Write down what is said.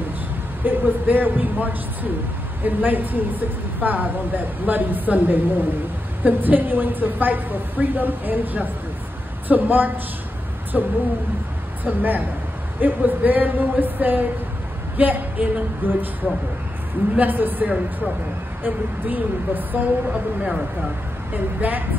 It was there we marched to in 1965 on that bloody Sunday morning, continuing to fight for freedom and justice, to march, to move, to matter. It was there Lewis said, get in good trouble, necessary trouble, and redeem the soul of America. And that